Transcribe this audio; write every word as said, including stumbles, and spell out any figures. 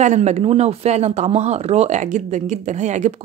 فعلا مجنونة وفعلا طعمها رائع جدا جدا، هيعجبكم.